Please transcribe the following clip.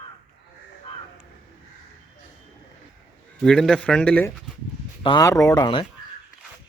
വീടിന്റെ ഫ്രണ്ടിൽ ടാർ റോഡാണ്.